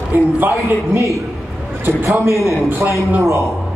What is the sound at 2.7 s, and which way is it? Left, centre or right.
Speech, right.